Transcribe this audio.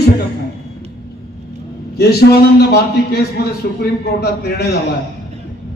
शकत नाही. केशवानंद भारती केसमध्ये सुप्रीम कोर्टात निर्णय झाला आहे.